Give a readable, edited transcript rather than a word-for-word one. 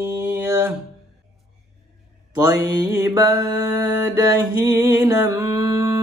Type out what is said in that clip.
طيبا دهينا.